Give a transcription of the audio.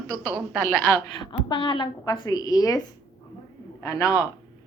Totoong ang pangalan ko kasi is, ano,